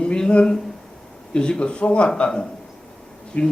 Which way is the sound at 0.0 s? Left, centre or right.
Left.